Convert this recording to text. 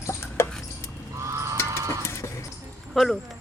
হলুদ।